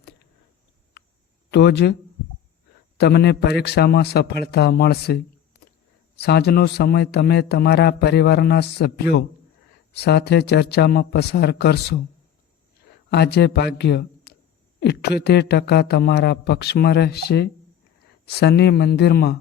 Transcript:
તો જ તમને પરીક્ષામાં સફળતા મળશે. સાંજનો સમય તમે તમારા પરિવારના સભ્યો સાથે ચર્ચામાં પસાર કરશો. આજે ભાગ્ય 78% તમારા પક્ષમાં રહેશે. શનિ મંદિરમાં.